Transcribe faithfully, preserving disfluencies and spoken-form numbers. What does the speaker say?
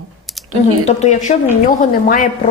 Тоді Мгм. Тобто, якщо в нього немає.